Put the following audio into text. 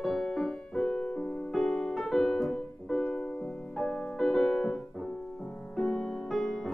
(no speech)